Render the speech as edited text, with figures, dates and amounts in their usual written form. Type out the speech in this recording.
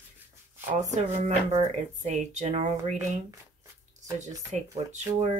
Also remember, it's a general reading, so just take what's yours.